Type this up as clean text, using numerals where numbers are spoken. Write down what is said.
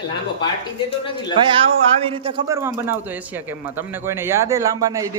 લાંબો પાર્ટી દેતો નથી. ભાઈ, આવો આવી રીતે ખબરમાં બનાવતો એશિયા કેમ્પમાં. તમને કોઈને યાદ હે લાંબાના?